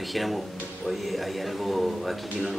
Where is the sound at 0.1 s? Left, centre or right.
Centre.